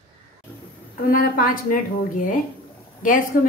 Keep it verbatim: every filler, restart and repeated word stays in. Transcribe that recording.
अब हमारा पाँच मिनट हो गया है। गैस को।